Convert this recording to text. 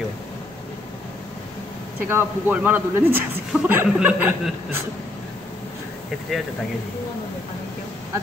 제가 보고 얼마나 놀랐는지 아세요? 해드려야죠, 당연히.